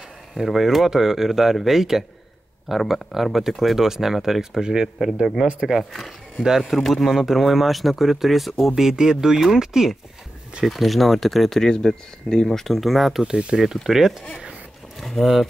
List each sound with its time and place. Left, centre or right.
0.3 s speech: centre
13.2 s speech: centre